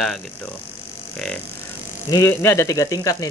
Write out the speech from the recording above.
Gitu. Oke. Ini ada tiga tingkat nih.